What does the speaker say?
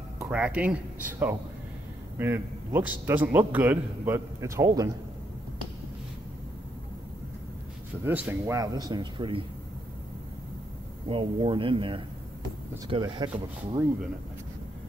cracking. So, I mean, it doesn't look good, but it's holding. So this thing, wow, this thing is pretty well worn in there. It's got a heck of a groove in it.